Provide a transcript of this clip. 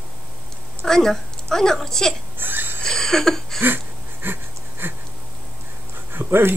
Oh no. Oh no, shit. Where have you